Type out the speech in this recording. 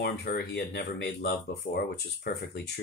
Informed her he had never made love before, which was perfectly true.